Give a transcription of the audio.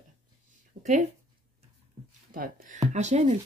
Okay، طيب عشان.